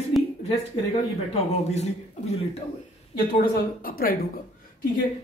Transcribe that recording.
Rest करेगा, ये बैठा होगा ऑब्वियसली, अभी जो लेटा हुआ है ये थोड़ा सा अपराइट होगा, ठीक है।